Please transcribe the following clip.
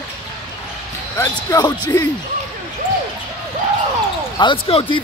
Let's go, G. All right, let's go, D.